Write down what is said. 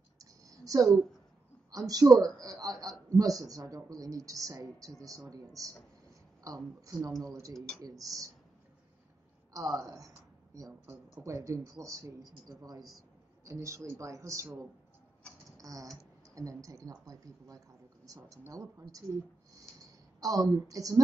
So I'm sure most of this I don't really need to say to this audience. Phenomenology is a way of doing philosophy devised initially by Husserl and then taken up by people like Heidegger and Sartre and Merleau-Ponty. It's a